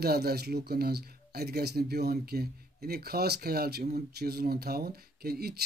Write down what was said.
تعداد آسہِ لوٗکَن ہٕنٛز، اَتہِ گژھِ نہٕ بِہُن کینٛہہ۔ یعنی خاص خیال چھُ یِمَن چیٖزَن ہُنٛد تھاوُن، کیٛازِ یہِ تہِ چھِ۔